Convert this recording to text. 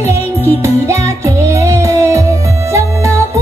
Khi tí đã chế.